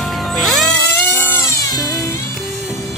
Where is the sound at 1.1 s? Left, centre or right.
Left.